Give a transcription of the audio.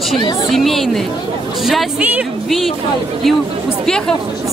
Семейной, счастья, любви и успехов.